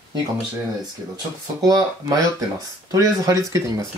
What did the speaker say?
いいかもしれないですけど、ちょっとそこは迷ってます。とりあえず貼り付けてみます。